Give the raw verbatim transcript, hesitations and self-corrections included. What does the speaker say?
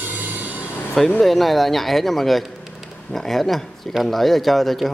Phím thì này là nhại hết nha mọi người, nhại hết nha, chỉ cần lấy là chơi thôi chứ.